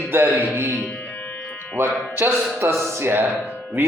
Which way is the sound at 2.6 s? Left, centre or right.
Right.